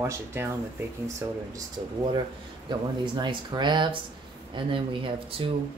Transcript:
Wash it down with baking soda and distilled water. Got one of these nice carafes, and then we have two.